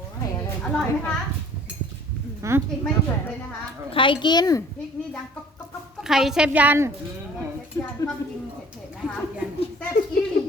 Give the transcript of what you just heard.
อร่อยไหมคะ หืม กินไม่หยุดเลยนะคะ ใครกิน พริกนี่ดังก๊อบก๊อบก๊อบก๊อบ ใครเชฟยัน เชฟยันชอบกินเผ็ดๆนะคะแซ่บอีหลี